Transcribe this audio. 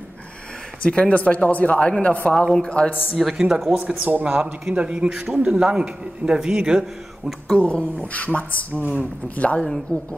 Sie kennen das vielleicht noch aus Ihrer eigenen Erfahrung, als Sie Ihre Kinder großgezogen haben. Die Kinder liegen stundenlang in der Wiege und gurren und schmatzen und lallen.